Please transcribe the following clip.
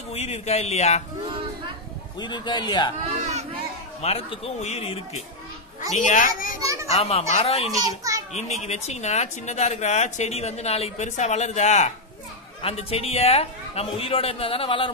உயிர் இருக்கா இல்லையா? உயிர் இருக்கா இல்லையா? மரத்துக்கும் உயிர் இருக்கு. நீங்க ஆமா, மரம் இன்னைக்கு வச்சீங்கன்னா சின்னதா இருக்கிற செடி வந்து நாளைக்கு பெருசா வளருதா? அந்த செடிய நம்ம உயிரோட இருந்தா தானே வளர.